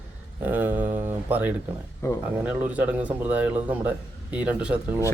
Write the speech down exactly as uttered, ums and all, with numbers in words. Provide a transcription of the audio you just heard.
ഏഹ്, പറയെടുക്കണേ. അങ്ങനെയുള്ള ഒരു ചടങ്ങ് സമ്പ്രദായമുള്ളത് നമ്മുടെ ഈ രണ്ട് ക്ഷേത്രങ്ങൾ.